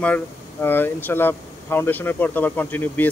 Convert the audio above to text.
আমার ইনশাল্লাহ ফাউন্ডেশনের পর তো আবার কন্টিনিউ।